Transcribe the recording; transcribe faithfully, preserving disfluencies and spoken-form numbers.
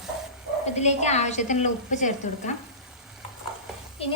ഇതിലേക്ക് ആവശ്യത്തിനുള്ള ഉപ്പ് ചേർത്ത് കൊടുക്കാം. ഇനി.